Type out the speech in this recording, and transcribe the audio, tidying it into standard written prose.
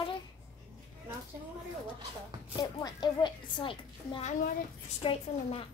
Mountain water? What the? It's like mountain water straight from the mountain.